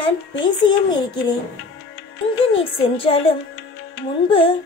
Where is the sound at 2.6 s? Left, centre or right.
Left.